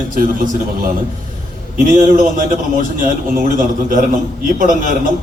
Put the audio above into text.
ചെയ്തിട്ടുള്ള സിനിമകളാണ്. ഇനി ഞാനിവിടെ വന്നതിന്റെ പ്രൊമോഷൻ ഞാൻ ഒന്നുകൂടി നടത്തും. കാരണം ഈ പടം കാരണം.